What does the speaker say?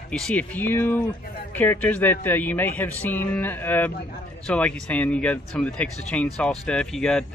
You see a few characters that you may have seen. So like he's saying, you got some of the Texas Chainsaw stuff. You got